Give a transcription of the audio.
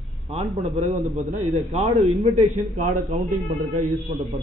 On பண்ண பிறகு வந்து பார்த்தீங்கன்னா இதை கார்டு இன்விடேஷன் கார்டை கவுண்டிங் பண்ணுறதுக்காக யூஸ் பண்ணுற.